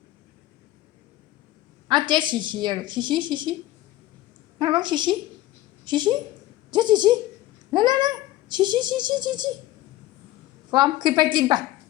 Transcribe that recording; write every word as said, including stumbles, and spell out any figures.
อาเจ๊ฉีฉีอะลูกฉีฉีฉีฉี นั่งลงฉีฉี ฉีฉีเจ๊ฉีฉีเร็วเร็วเร็วฉีฉีฉีฉีฉีฉี ฟอร์มขึ้นไปกินไป。